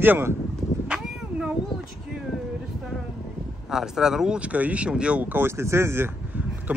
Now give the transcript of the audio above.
Где мы? Мы на улочке ресторанной. А, ресторан «Улочка». Ищем, где у кого есть лицензия, кто